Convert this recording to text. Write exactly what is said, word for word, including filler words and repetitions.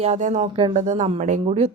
ചെയ്യാതെ നോക്കേണ്ടത് നമ്മുടെയും കൂടി.